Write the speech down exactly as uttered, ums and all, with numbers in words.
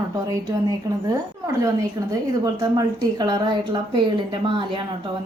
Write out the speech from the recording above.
കേട്ടോ rate വന്നേക്കണത്. Model വന്നേക്കണത് ഇതുപോലത്തെ multi colour ആയിട്ടുള്ള പേളിന്റെ മാലയാണ് കേട്ടോ.